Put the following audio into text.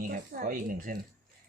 นี่ครับ ขออีกหนึ่งเส้น